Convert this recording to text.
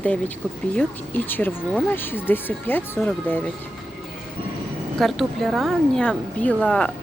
9 копійок і червона 65,49. Картопля рання біла.